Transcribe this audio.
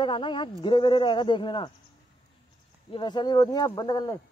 ना यहाँ गिरे विरे रहेगा, देख लेना। ये वैसे वाली रोड नहीं है, आप बंद कर ले।